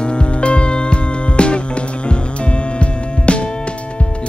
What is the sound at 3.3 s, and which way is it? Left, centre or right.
Music, left.